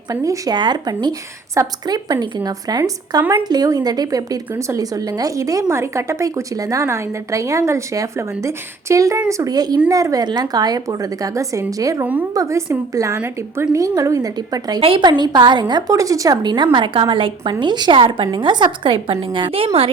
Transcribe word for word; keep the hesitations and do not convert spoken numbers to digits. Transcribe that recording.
பண்ணி, ஷேர் பண்ணி, சப்ஸ்கிரைப் பண்ணிக்கோங்க ஃப்ரெண்ட்ஸ். கமெண்ட்லேயும் இந்த டிப் எப்படி இருக்குன்னு சொல்லி சொல்லுங்கள். இதே மாதிரி கட்டப்பை குச்சியில் தான் நான் இந்த ட்ரையாங்கல் ஷேஃபில் வந்து சில்ட்ரன்ஸுடைய இன்னர் வேர்லாம் காய போடுறதுக்காக செஞ்சேன். ரொம்பவே சிம்பிளான டிப்பு. நீங்களும் இந்த டிப்பை ட்ரை ட்ரை பண்ணி பாருங்கள். பிடிச்சிச்சு அப்படின்னா மறக்காமல் லைக் பண்ணி, ஷேர் பண்ணுங்கள், சப்ஸ்கிரைப் பண்ணுங்கள். இதே மாதிரி.